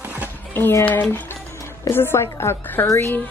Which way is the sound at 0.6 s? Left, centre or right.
Left.